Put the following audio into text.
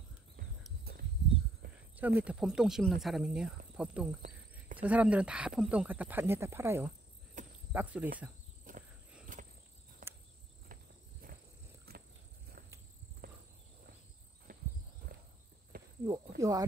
저 밑에 봄동 심는 사람 있네요. 봄동. 저 사람들은 다 봄동 갖다 내다 팔아요. 박스로 해서. 요 아래.